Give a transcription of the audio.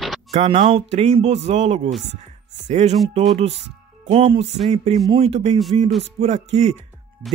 Canal Trimbosólogos, sejam todos, como sempre, muito bem-vindos por aqui.